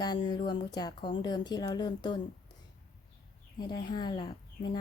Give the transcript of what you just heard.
กันรวมจากของเดิมที่เราเริ่มต้น ให้ได้5หลักไม่นับ